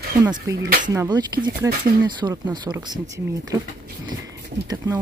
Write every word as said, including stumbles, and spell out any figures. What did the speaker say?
У нас появились наволочки декоративные сорок на сорок сантиметров. И так на